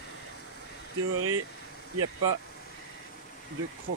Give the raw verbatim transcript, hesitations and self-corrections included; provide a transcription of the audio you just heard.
Théorie, il n'y a pas de croc.